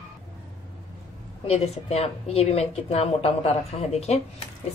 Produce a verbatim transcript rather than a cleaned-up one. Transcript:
ये देख सकते हैं आप, ये भी मैंने कितना मोटा मोटा रखा है, देखिए।